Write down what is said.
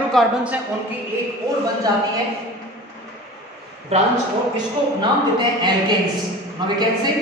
Hydrocarbons हैं उनकी एक और बन जाती है ब्रांच और इसको नाम देते हैं alkanes. Now we can say